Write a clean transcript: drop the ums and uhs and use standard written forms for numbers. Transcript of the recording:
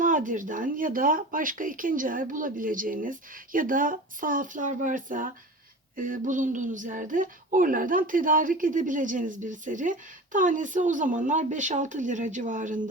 Nadirden ya da başka ikinci el bulabileceğiniz ya da sahaflar varsa bulunduğunuz yerde oralardan tedarik edebileceğiniz bir seri. Tanesi o zamanlar 5-6 lira civarında.